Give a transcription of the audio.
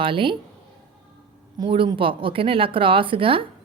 3.25 ఓకేనా. ఇలా క్రాస్గా.